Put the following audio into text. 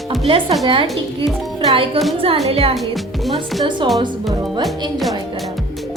आपल्या सगळ्या टिक्कीज फ्राय करून झालेल्या आहेत. मस्त सॉस बरोबर एन्जॉय करा.